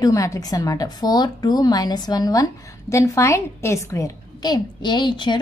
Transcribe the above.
Two matrix అనమాట. 4 2 -1 1. Then find A square. Okay, A ఇచ్చారు.